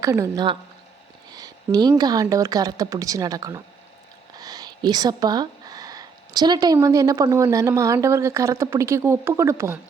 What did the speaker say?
நடக்கணும்னா நீங்கள் ஆண்டவர் கரத்தை பிடிச்சி நடக்கணும். ஏசப்பா சில டைம் வந்து என்ன பண்ணுவோம்னா, நம்ம ஆண்டவருக்கு கரத்தை பிடிக்க ஒப்பு கொடுப்போம்.